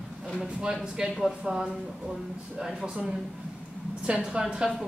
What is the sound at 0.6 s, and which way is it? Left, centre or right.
A man's voice, centre.